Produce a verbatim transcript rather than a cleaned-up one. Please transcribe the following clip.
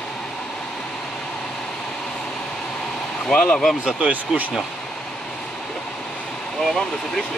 Hvala vam za to izkušnjo. Hvala vam, da ste prišli.